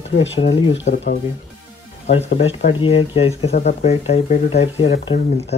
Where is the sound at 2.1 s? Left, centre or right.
Left.